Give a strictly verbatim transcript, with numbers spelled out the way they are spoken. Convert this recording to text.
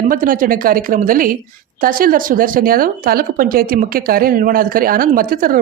ಜನ್ಮದಿನಾಚರಣೆ ಕಾರ್ಯಕ್ರಮದಲ್ಲಿ ತಹಸೀಲ್ದಾರ್ ಸುದರ್ಶನ್ ಯಾದವ್, ತಾಲೂಕು ಪಂಚಾಯಿತಿ ಮುಖ್ಯ ಕಾರ್ಯನಿರ್ವಹಣಾಧಿಕಾರಿ ಆನಂದ್ ಮತ್ತಿತರರು.